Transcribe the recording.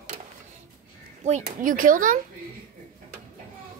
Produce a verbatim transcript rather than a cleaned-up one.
Wait, you killed him?